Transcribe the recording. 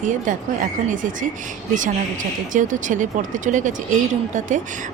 দিয়ে দেখো এখন এসেছি বিছানা গুছাতে। যেহেতু ছেলে পড়তে চলে গেছে, এই রুমটাতে।